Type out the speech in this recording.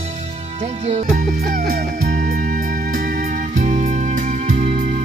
Thank you.